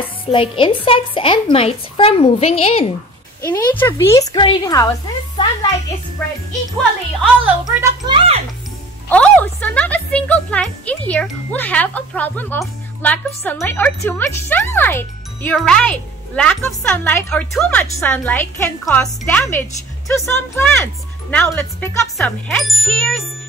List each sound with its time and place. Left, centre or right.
0.3 s a woman's voice: centre
3.4 s a woman's voice: centre
7.4 s a child's voice: centre
9.1 s a woman's voice: centre